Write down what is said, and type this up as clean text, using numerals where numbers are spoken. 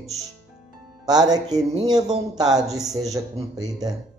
Para que minha vontade seja cumprida.